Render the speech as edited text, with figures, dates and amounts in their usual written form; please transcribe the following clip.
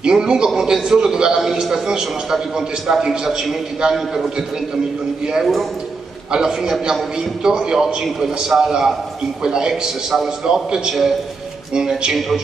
In un lungo contenzioso dove all'amministrazione sono stati contestati risarcimenti danni per oltre 30 milioni di euro, alla fine abbiamo vinto e oggi in quella sala, in quella ex sala slot c'è un centro.